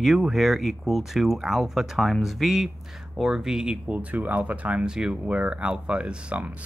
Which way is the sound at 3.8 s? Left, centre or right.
Right.